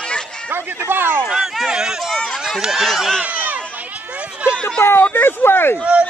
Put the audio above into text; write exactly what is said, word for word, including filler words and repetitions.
Go get the ball. Pick it up, pick it up, Kick the ball this way.